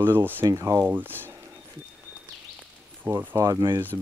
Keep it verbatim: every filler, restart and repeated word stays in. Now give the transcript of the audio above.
A little sinkhole that's four or five meters.